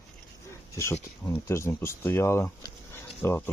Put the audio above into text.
Ті, що вони тиждень постояли. Давав.